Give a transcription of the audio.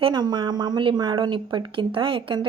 ನಮ್ಮ ಮಾಮೂಲಿ ಮಾಡೋ ನಿಪ್ಪಟ್ಟಿಗಿಂತ. ಯಾಕಂದರೆ.